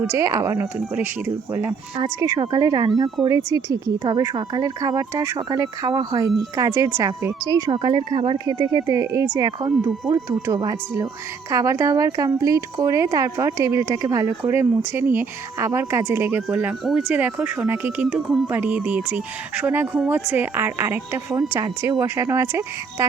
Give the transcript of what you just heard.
গুজে আবার নতুন করে সিঁদুর পরলাম। আজকে সকালে রান্না করেছি ঠিকই, তবে সকালের খাবারটা সকালে খাওয়া হয়নি কাজের চাপে। সেই সকালের খাবার খেতে খেতে এই যে এখন দুপুর 2টো বাজলো। খাবার দাবার কমপ্লিট করে তারপর টেবিলটাকে ভালো করে মুছে নিয়ে আবার কাজে লেগে পড়লাম। ওই যে দেখো সোনাকে কিন্তু ঘুম পাড়িয়ে দিয়েছি, সোনা ঘুমোচ্ছে আর আরেকটা ফোন চার্জেও বসানো আছে, তার।